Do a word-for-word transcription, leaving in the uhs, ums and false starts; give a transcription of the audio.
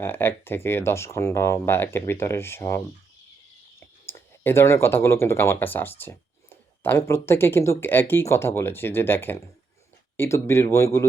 এক থেকে দশ খণ্ড বা একের ভিতরে সব, এ ধরনের কথাগুলো কিন্তু আমার কাছে আসছে। তা আমি প্রত্যেককে কিন্তু একই কথা বলেছি যে দেখেন, এই তদবিরের বইগুলো।